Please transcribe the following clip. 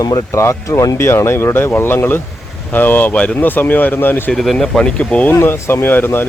നമ്മുടെ ട്രാക്ടർ വണ്ടിയാണ്. ഇവരുടെ വള്ളങ്ങൾ വരുന്ന സമയമായിരുന്നാലും ശരി തന്നെ, പണിക്ക് പോകുന്ന സമയമായിരുന്നാലും.